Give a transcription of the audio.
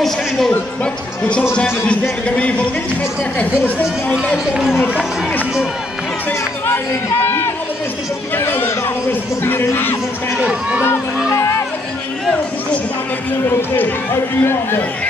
Schijndel, dat zal zijn, het is werkelijk een van de winst gaat pakken. Voor de stond aan het uitkomen van de eerste bocht. Gaat zij aan de leiding. Niet de allerbeste papieren, wel de allerbeste papieren Lucie van Schijndel. Maar dan wordt een enorm verschil gemaakt met nummer 2 uit Uganda.